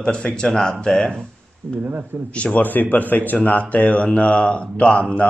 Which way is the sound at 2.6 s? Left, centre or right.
Left.